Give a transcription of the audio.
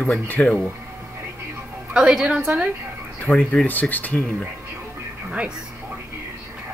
Win too. Oh, they did on Sunday? 23-16. Nice.